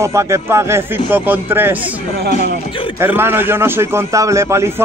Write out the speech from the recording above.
Pa' que pague 5,3. Hermano, yo no soy contable, palizo.